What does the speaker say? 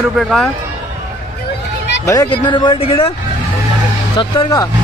रुपए का है भैया? कितने रुपए का टिकट है? 70 का।